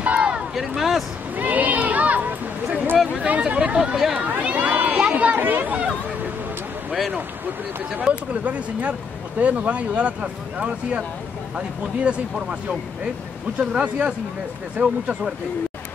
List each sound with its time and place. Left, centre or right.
0.0 s a sound: right
0.6 s speech: centre
1.3 s a sound: right
3.1 s speech: right
4.2 s run: right
5.1 s speech: right
6.9 s speech: centre
8.1 s speech: right